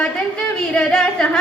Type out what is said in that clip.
ಸ್ವಾತಂತ್ರ್ಯ ವೀರರ.